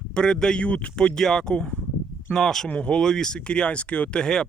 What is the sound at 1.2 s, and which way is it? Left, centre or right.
Speech, centre.